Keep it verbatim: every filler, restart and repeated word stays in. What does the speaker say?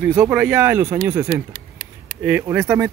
Utilizó por allá en los años sesenta. Eh, honestamente.